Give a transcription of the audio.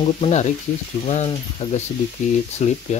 Cukup menarik sih, cuman agak sedikit slip ya.